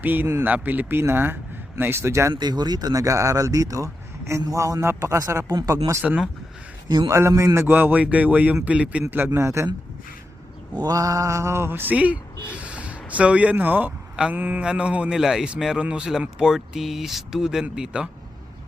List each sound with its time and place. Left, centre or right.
0.0 s a man's voice: right
2.4 s speech: right
4.9 s a man's voice: right
6.0 s speech: centre
6.8 s a man's voice: right
7.1 s a man's voice: right
7.7 s speech: right
9.0 s a man's voice: right
10.9 s speech: right
14.6 s speech: centre